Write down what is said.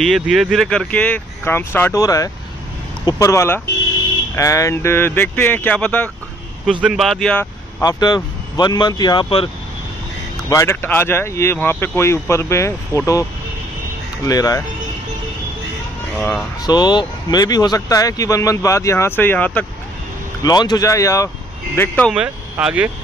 ये धीरे धीरे करके काम स्टार्ट हो रहा है ऊपर वाला, एंड देखते हैं क्या पता कुछ दिन बाद या आफ्टर 1 मंथ यहाँ पर वायडक्ट आ जाए। ये वहाँ पे कोई ऊपर में फ़ोटो ले रहा है, सो मे भी हो सकता है कि 1 मंथ बाद यहाँ से यहाँ तक लॉन्च हो जाए, या देखता हूँ मैं आगे।